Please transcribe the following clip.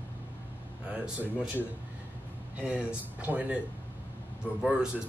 All right, so you want your hands pointed reverse as